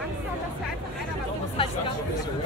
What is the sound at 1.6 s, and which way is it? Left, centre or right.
Chatter, centre.